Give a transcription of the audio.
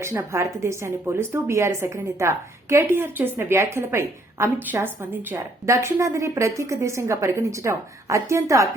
దక్షిణ భారతదేశాన్ని పోలుస్తూ బీఆర్ఎస్ అగ్రనేత కేటీఆర్ చేసిన వ్యాఖ్యలపై అమిత్ షా స్పందించారు. దక్షిణాదిని ప్రత్యేక దేశంగా పరిగణించడం అత్యంత